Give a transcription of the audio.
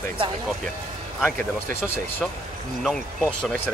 Le coppie anche dello stesso sesso non possono essere.